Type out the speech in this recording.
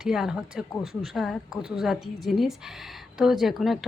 আর হচ্ছে কচু শাক, কচু জাতীয় জিনিস। তো যে কোনো একটা।